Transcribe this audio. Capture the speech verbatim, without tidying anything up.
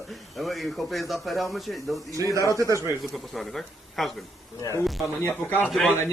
No i chłopie jest afera, my się... No, i Czyli Daro, ty też myjesz zupę po stronie, tak? Każdym. Kurwa, no nie po każdym, ale nie.